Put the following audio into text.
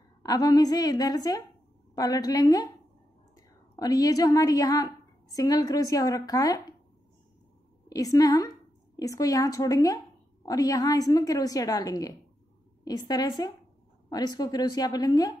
अब हम इसे इधर से पलट लेंगे और ये जो हमारी यहाँ सिंगल क्रोशिया हो रखा है इसमें हम इसको यहाँ छोड़ेंगे और यहाँ इसमें क्रोशिया डालेंगे इस तरह से, और इसको क्रोशिया पे लेंगे।